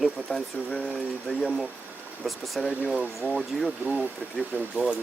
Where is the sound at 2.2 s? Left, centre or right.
Centre.